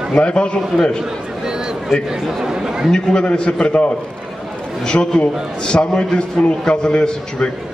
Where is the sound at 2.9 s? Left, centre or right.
Left.